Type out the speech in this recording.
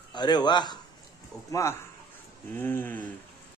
अरे वाह, उपमा.